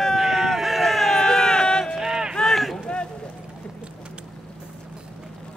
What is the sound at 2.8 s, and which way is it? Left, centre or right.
Boat, left.